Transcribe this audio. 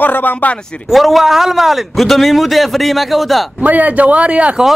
Rabaan baan is idhi. War waa hal maalin. Guddoomiye Muudda ee fadhiyi maa ka wadaa? Maya, jawaariyaa ka.